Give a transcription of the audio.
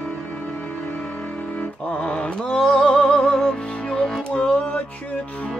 Она все плачет.